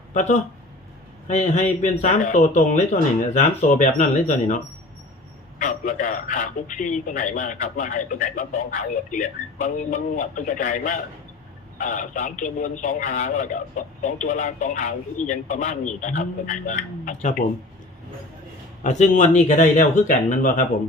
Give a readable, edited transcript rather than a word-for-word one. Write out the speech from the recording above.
ปะโท ให้เป็นสามตัวตรงเลยตัวนี้เนี่ย สามตัวแบบนั้นเลยตัวนี้เนาะ ครับ แล้วก็ 564 เพิ่นให้มาครับ มาให้ เพิ่นให้มาสองหางงวดที่แล้ว บางงวดเพิ่นก็จะให้มาสามตัวบนสองหาง แล้วก็สองตัวล่างสองหาง อีหยังประมาณนี้นะครับ เพิ่นให้มา ครับผม ซึ่งงวดนี้ก็ได้แล้วคือกันแม่นบ่ครับผม